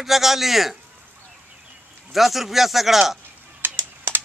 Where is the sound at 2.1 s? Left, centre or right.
Centre.